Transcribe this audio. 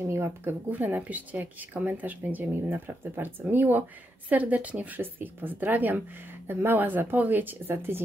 Mi łapkę w górę, napiszcie jakiś komentarz, będzie mi naprawdę bardzo miło. Serdecznie wszystkich pozdrawiam. Mała zapowiedź, za tydzień.